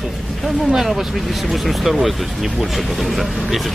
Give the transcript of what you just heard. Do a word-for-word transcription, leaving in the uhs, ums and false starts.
Да, ну, наверное, восемьдесят восемьдесят два, то есть не больше, потому что если